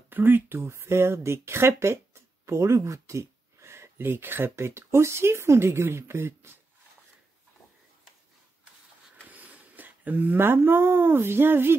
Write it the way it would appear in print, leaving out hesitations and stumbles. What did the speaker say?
Plutôt faire des crêpettes pour le goûter. Les crêpettes aussi font des galipettes. Maman, viens vite.